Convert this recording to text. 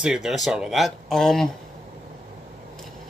See there, sorry about that.